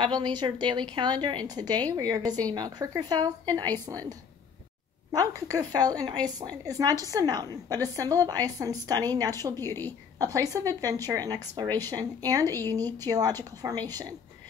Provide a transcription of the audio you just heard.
Travel and Leisure Daily Calendar, and today we are visiting Mount Kirkjufell in Iceland. Mount Kirkjufell in Iceland is not just a mountain, but a symbol of Iceland's stunning natural beauty, a place of adventure and exploration, and a unique geological formation.